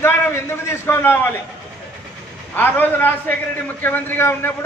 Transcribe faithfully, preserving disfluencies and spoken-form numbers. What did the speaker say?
విధానం ఎందుకు తీసుకొని రావాలి? ఆ రోజు రాజశేఖర రెడ్డి ముఖ్యమంత్రిగా ఉన్నప్పుడు.